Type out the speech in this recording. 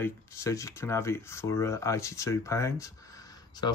He said you can have it for £82. So I